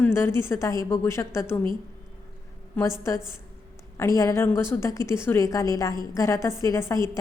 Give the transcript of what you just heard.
सुंदर दिसत आहे, बघू शकता तुम्ही, मस्तच. आणि याला रंगसुद्धा किती सुरेख आलेला आहे. घरात असलेल्या साहित्य.